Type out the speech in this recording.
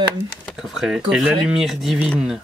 Coffret. Et la lumière divine.